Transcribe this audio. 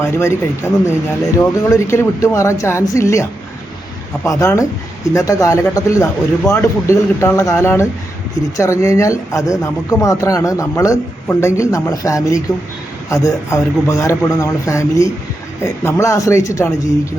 വാരി വാരി കഴിക്കാൻ നിന്ന് കഴിഞ്ഞാൽ രോഗങ്ങളൊരിക്കലും വിട്ടുമാറാൻ ചാൻസ് ഇല്ല. അപ്പോൾ അതാണ് ഇന്നത്തെ കാലഘട്ടത്തിൽ ഒരുപാട് ഫുഡുകൾ കിട്ടാനുള്ള കാലമാണ്. തിരിച്ചറിഞ്ഞു കഴിഞ്ഞാൽ അത് നമുക്ക് മാത്രമാണ്. നമ്മൾ ഉണ്ടെങ്കിൽ നമ്മളെ ഫാമിലിക്കും അത് അവർക്ക് ഉപകാരപ്പെടും. നമ്മളെ ഫാമിലി നമ്മളെ ആശ്രയിച്ചിട്ടാണ് ജീവിക്കുന്നത്.